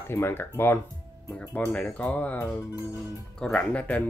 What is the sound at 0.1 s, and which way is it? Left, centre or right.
Speech, left.